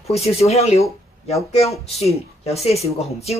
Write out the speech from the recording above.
配少少香料，有薑、蒜，有些少個紅椒。